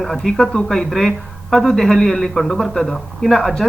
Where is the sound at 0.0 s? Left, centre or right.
Centre.